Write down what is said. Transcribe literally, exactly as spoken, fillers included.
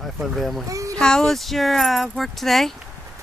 Hi, Fun Family. How was your uh, work today?